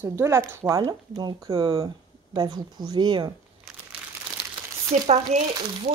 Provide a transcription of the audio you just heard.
De la toile. Donc, vous pouvez séparer vos